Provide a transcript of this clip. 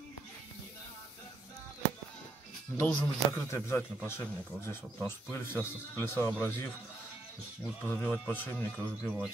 Должен быть закрытый обязательно подшипник вот здесь вот, потому что пыль вся с колеса, абразив, будет позабивать подшипник и разбивать.